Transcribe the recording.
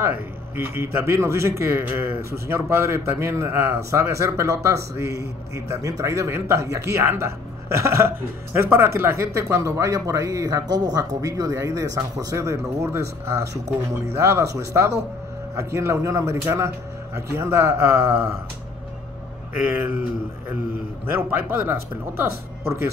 Y también nos dicen que su señor padre también sabe hacer pelotas y también trae de venta, y aquí anda. Es para que la gente cuando vaya por ahí, Jacobo Jacobillo de ahí de San José de Lourdes, a su comunidad, a su estado, aquí en la Unión Americana, aquí anda el mero paipa de las pelotas, porque